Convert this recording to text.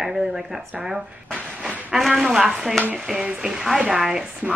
I really like that style. And then the last thing is a tie-dye smock.